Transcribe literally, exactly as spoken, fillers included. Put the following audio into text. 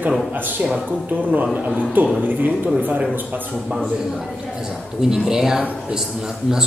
Assieme al contorno, all'intorno, agli edifici intorno, di fare uno spazio urbano vero e proprio. Esatto, quindi crea una, una